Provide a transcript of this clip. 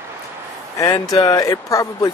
And it probably